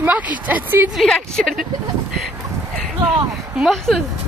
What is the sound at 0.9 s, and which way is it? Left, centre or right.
Speech, centre.